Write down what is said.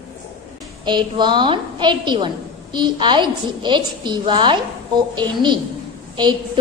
8 1 81, EIGHTYONE, 8.